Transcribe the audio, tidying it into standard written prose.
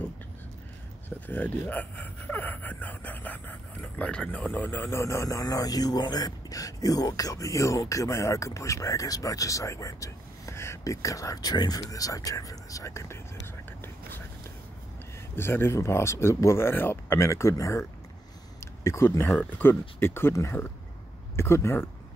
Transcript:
Is that the idea? No, no, no, no, no, no, like, no, no, no, no, no, no, no, you won't let me. You won't kill me. You won't kill me. I can push back as much as I want to. Because I've trained for this. I've trained for this. I can do this. I can do this. I can do this. Is that even possible? Will that help? I mean, it couldn't hurt. It couldn't hurt. It couldn't hurt. It couldn't hurt.